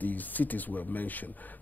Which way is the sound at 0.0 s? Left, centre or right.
Left.